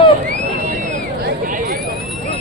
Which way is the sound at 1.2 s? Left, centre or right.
Right.